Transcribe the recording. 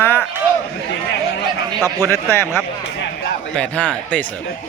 เตาปูนได้แต้มครับ 8-5 เต้เสิร์ฟ